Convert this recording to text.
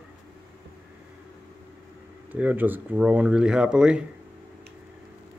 They are just growing really happily.